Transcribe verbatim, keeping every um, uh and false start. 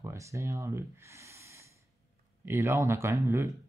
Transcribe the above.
Quoi sert le... Et là, on a quand même le.